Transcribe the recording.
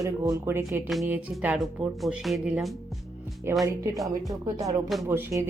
গোল করে কেটে নিয়েছি, তার উপর বসিয়ে দিলাম। এবার একটি টমেটোকে তার উপর বসিয়ে।